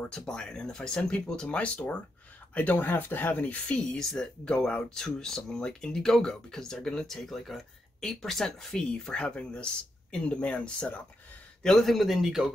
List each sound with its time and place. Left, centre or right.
0.2 s speech: centre
3.9 s speech: centre
11.6 s speech: centre